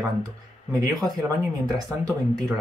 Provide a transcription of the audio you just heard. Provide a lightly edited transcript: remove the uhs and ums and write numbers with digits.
Levanto, me dirijo hacia el baño y mientras tanto ventilo.